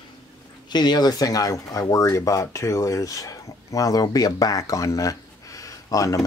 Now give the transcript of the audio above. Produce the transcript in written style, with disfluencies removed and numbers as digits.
See, the other thing I worry about too is, well, there'll be a back on the